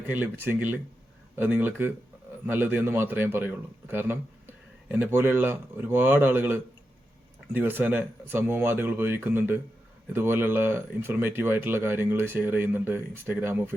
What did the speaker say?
ലഭിച്ചെങ്കിൽ അത് നിങ്ങൾക്ക് നല്ലത് എന്ന് മാത്രമേ ഞാൻ പറയുള്ളൂ. കാരണം എന്നെപ്പോലെയുള്ള ഒരുപാട് ആളുകൾ ദിവസേന സമൂഹ മാധ്യമങ്ങൾ ഉപയോഗിക്കുന്നുണ്ട്, ഇതുപോലെയുള്ള ഇൻഫർമേറ്റീവായിട്ടുള്ള കാര്യങ്ങൾ ഷെയർ ചെയ്യുന്നുണ്ട് ഇൻസ്റ്റാഗ്രാമോ.